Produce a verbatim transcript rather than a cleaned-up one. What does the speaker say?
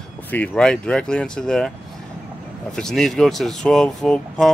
Will feed right directly into there. If it needs to go to the twelve volt pump,